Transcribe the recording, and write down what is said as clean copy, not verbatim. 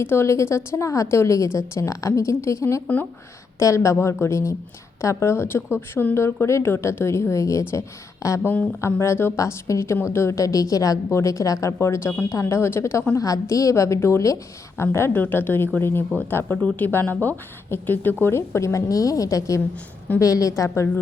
লেগে যাচ্ছে না, হাতেও লেগে যাচ্ছে না। আমি কিন্তু এখানে কোনো তেল ব্যবহার করিনি। তারপরে হচ্ছে খুব সুন্দর করে ডোটা তৈরি হয়ে গিয়েছে এবং আমরা তো 5 মিনিটের মধ্যে ওটা ডেকে রাখবো। ডেকে রাখার পর যখন ঠান্ডা হয়ে যাবে তখন হাত দিয়ে এভাবে ডলে আমরা ডোটা তৈরি করে নেব। তারপর রুটি বানাবো, একটু একটু করে পরিমাণ নিয়ে এটাকে বেলে তারপর।